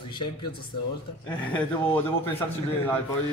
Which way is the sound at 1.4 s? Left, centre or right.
Centre.